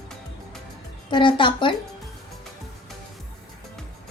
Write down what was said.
तर आता आपण